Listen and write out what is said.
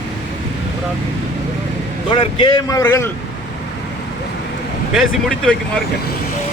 தோழர் KM அவர்கள் பேசி முடித்து வைக்குமாறு கேட்டுக்கொள்கிறேன்.